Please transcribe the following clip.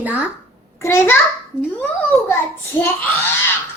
그래서 누가 제일